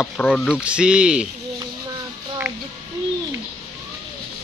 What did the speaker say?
Produksi. Di rumah produksi.